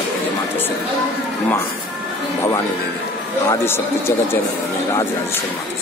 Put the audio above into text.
माता माँ भवानी देवी आदि शक्ति जगत जननी राज राजेश्वरी माता।